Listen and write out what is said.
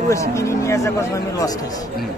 কিনে নিয়ে যা আমি লস খাইছি।